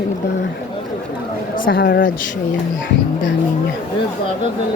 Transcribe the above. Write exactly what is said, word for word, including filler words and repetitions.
Iba sa Haraj, ayan, ang dami niya.